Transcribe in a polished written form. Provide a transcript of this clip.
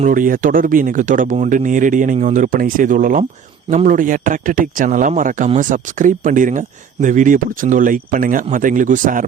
நம்மளுடைய தொடர்பு எனக்கு தொடர்பு கொண்டு நேரடியாக நீங்கள் வந்து விற்பனை செய்து கொள்ளலாம். நம்மளுடைய டிராக்டர்டெக் சேனலை மறக்காமல் சப்ஸ்கிரைப் பண்ணிடுங்க. இந்த வீடியோ பிடிச்சிருந்தோ லைக் பண்ணுங்கள், மற்றவங்களுக்கும் ஷேர்.